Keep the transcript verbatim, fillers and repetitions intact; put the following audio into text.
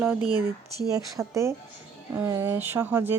দিয়ে দিচ্ছি একসাথে, সহজে।